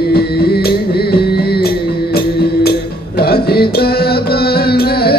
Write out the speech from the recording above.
Rajita.